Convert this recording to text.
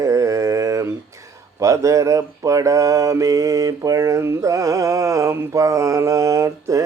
பதறப்படாமே பழந்தாம் பாலார்த்த.